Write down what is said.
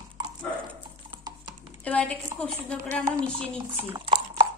এবার এটাকে খুব সুন্দর করে আমরা মিশিয়ে নিচ্ছি।